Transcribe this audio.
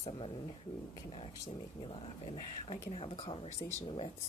Someone who can actually make me laugh and I can have a conversation with.